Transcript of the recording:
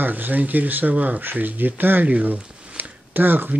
Заинтересовавшись деталью, так.